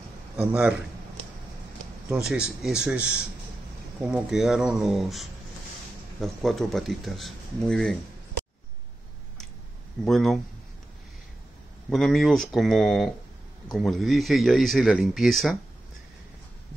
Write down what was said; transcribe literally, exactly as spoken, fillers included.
Amarre. Entonces eso es como quedaron los, las cuatro patitas. Muy bien. Bueno, bueno amigos, como, como les dije, ya hice la limpieza.